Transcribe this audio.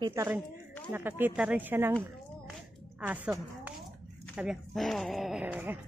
Nakakita rin siya ng aso. Sabi niya,